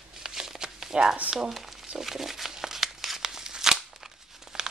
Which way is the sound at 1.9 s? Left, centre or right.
Centre.